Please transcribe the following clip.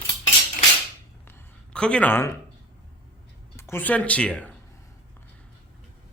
크기는 9cm에.